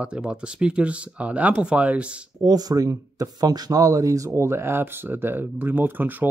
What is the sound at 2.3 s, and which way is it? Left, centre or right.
Speech, right.